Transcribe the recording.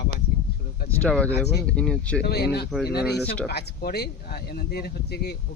Staff আছে। দেখুন, ইনি হচ্ছে ফরেস্ট ডিপার্টমেন্টের স্টাফ। কাজ করে এনাদের হচ্ছে কি।